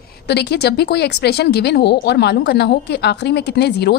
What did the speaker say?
तो देखिए, जब भी कोई एक्सप्रेशन गिवन हो और मालूम करना हो कि आखिरी में कितने जीरोस।